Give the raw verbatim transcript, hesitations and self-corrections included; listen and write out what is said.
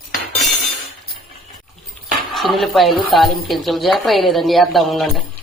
చిన్నులపాయలు, తాలింపు గింజలు, జీలకర్ర వేయలేదండి, వేద్దాం ఉండండి.